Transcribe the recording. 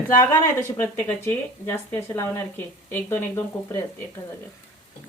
जागा नाही तशी प्रत्येकाची, जास्ती असे लावणार की एक दोन एक दोन कोपरे आहेत एका जागेत.